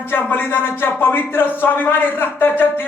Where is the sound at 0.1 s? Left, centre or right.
Left.